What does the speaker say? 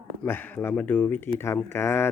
มาเรามาดูวิธีทำกัน